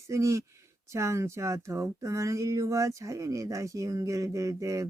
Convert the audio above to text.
있으니 장차 더욱더 많은 인류가 자연에 다시 연결될 때.